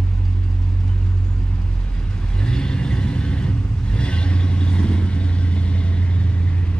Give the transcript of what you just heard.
(no speech)